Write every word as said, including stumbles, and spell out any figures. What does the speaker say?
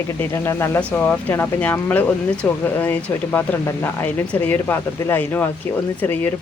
കിട്ടിയിട്ടുണ്ട്. നല്ല സോഫ്റ്റാണ്. അപ്പോൾ നമ്മൾ ഒന്ന് ചോ ചോറ്റും പാത്രം ഉണ്ടല്ലോ, അതിലും ചെറിയൊരു പാത്രത്തിൽ അതിലും ആക്കി ഒന്ന് ചെറിയൊരു.